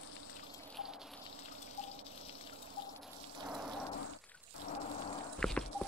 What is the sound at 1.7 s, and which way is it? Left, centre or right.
Water, left.